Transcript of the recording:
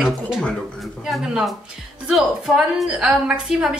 Chroma-Look einfach. Ja, genau. So, von Maxim habe ich